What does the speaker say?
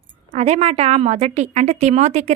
అదే మాట మొదటి అంటే తిమోతికి.